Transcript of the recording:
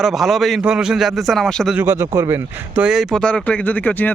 আরও ভালোভাবে ইনফরমেশন জানতে চান আমার সাথে যোগাযোগ করবেন। তো এই প্রতারককে যদি কেউ চিনে।